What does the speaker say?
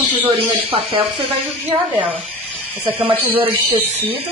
Tesourinha de papel que você vai judiar dela. Essa aqui é uma tesoura de tecido.